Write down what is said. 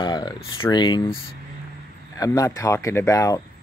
strings. I'm not talking about.